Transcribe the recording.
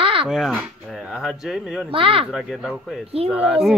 Oya. Aha je miliyoni 2 ziragenda ku kwezi. Zarasi.